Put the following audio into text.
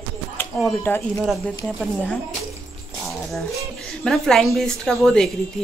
और बेटा इनो रख देते हैं अपन यहाँ। और मैं ना फ्लाइंग बीस्ट का वो देख रही थी।